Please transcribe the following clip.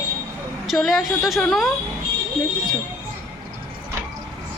চলে আসো তো শোনো, দেখেছো?